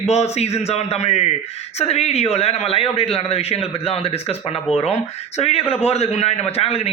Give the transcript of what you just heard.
Boss season 7 Tamil. So இந்த வீடியோவில் நம்ம லைவ் அப்டேட்டில் நடந்த விஷயங்கள் பற்றி தான் வந்து டிஸ்கஸ் பண்ண போகிறோம். ஸோ வீடியோக்குள்ளே போகிறதுக்கு முன்னாடி நம்ம சேனலுக்கு.